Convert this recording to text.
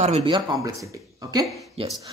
will be your complexity. Okay, yes.